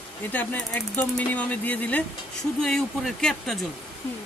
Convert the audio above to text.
এটা আপনি একদম মিনিমামে দিয়ে দিলে শুধু এই উপরের ক্যাপটা জ্বলবে।